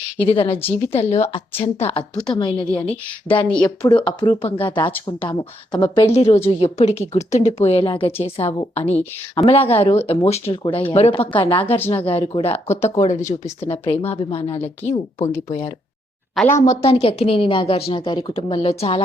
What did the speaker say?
ఇది తన జీవితంలో అత్యంత అద్భుతమైనది అని, దాన్ని ఎప్పుడూ అపురూపంగా దాచుకుంటాము, తమ పెళ్లి రోజు ఎప్పటికీ గుర్తుండిపోయేలాగా చేశావు అని అమలా గారు ఎమోషనల్ కూడా అయ్యారు. మరోపక్క నాగార్జున గారు కూడా కొత్త కోడలు చూపిస్తున్న ప్రేమాభిమానాలకి పొంగిపోయారు. అలా మొత్తానికి అక్కినేని నాగార్జున గారి కుటుంబంలో చాలా